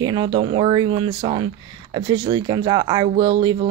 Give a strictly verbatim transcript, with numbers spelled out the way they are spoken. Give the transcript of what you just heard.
Channel. Don't worry, when the song officially comes out, I will leave a